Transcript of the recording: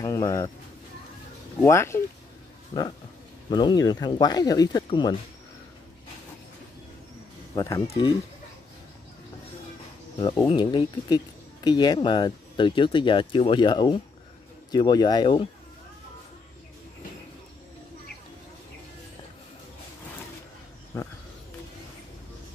Mà quái đó, mình uống như đường thăng quái theo ý thích của mình, và thậm chí là uống những cái dáng mà từ trước tới giờ chưa bao giờ uống, chưa bao giờ ai uống. Đó.